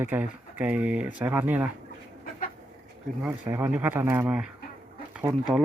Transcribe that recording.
ไก่สายพันธุ์นี่นะ เป็นสายพันธุ์ที่พัฒนามา ทนต่อ